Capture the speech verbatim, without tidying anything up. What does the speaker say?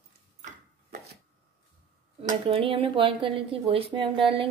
Macaroni हमने boil कर ली थी, वो इसमें हम डाल लेंगे।